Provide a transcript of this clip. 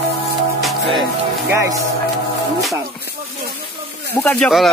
Guys, bukan. Bukan jok.